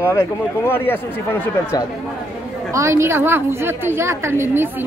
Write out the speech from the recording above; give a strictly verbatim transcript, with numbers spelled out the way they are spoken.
A ver, ¿cómo, cómo harías si fuera un superchat? Ay, mira, Juanjo, yo estoy ya hasta el mismísimo.